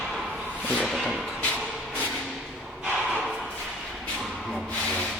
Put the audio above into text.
И вот это вот.